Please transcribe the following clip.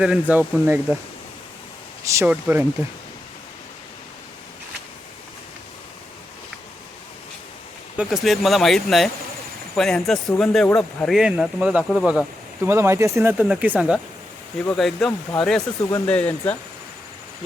जाऊ पुन्हा एकदा शेवटपर्यंत. कसले आहेत मला माहीत नाही, पण ह्यांचा सुगंध एवढा भारी आहे ना, तुम्हाला दाखवतो बघा. तुम्हाला माहिती असेल ना तर नक्की सांगा. हे बघा, एकदम भारी असा सुगंध आहे यांचा.